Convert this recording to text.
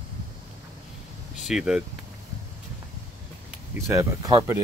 You see that these have a carpeted